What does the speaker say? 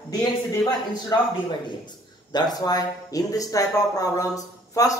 Dx dy instead of dy dx. That's why in this type of problems, first